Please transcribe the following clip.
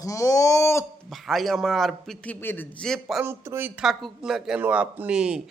রহমত। ভাই আমার, পৃথিবীর যে প্রান্তই থাকুক না কেন আপনি।